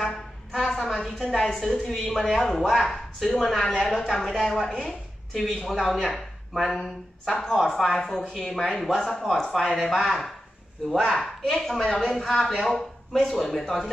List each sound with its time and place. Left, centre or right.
0.5 s a sound: centre
1.1 s speech: centre
2.3 s a woman's voice: centre
11.0 s speech: centre